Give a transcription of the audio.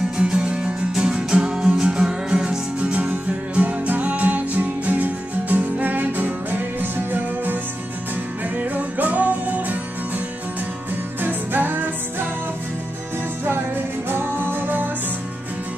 Numbers, Fibonacci, and ratios made of gold. This messed up is driving all of us.